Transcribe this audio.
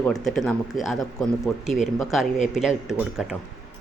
കൊടുത്തിട്ട് നമുക്ക് അതൊക്കെ ഒന്ന് പൊട്ടി വരുമ്പോൾ കറിവേപ്പില ഇട്ട് കൊടുക്കട്ടോ.